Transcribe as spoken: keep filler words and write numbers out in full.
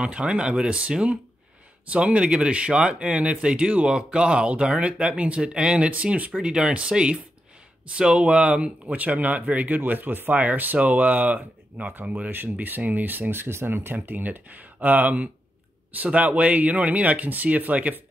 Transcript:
Time, I would assume. So I'm gonna give it a shot, and if they do, well, God darn it, that means it, and it seems pretty darn safe. So, um, which I'm not very good with, with fire. So, uh, knock on wood, I shouldn't be saying these things 'cause then I'm tempting it. Um, so that way, you know what I mean? I can see if like, if